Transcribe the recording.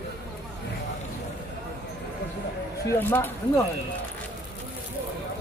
Siap, Mak. Tengah.